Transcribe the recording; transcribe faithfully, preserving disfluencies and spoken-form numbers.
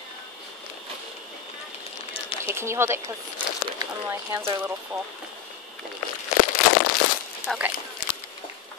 Okay, can you hold it? Because my hands are a little full. Okay.